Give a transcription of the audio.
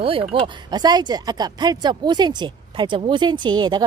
요거 사이즈 아까 8.5cm, 8.5cm에다가.